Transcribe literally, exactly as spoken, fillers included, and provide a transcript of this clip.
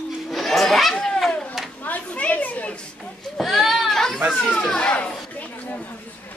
What about you? Michael Jackson. You're my sister.